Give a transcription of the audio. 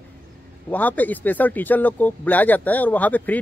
वहाँ पे special teacher लोग को बुलाया जाता है और वहाँ पे फ्री।